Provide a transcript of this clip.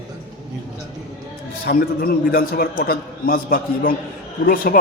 নির্বাচিত হতে। সামনে তো ধরুন বিধানসভার কটা মাস বাকি এবং পুরসভা।